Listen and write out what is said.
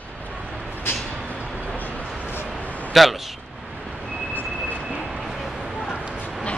Τέλος.